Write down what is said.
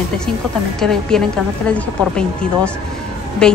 95 también que vienen quedando, que les dije, por 22.25.